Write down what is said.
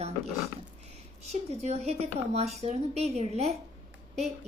Geçtin. Şimdi diyor hedef amaçlarını belirle ve